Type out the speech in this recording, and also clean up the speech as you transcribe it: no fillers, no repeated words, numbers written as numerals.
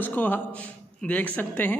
उसको देख सकते हैं।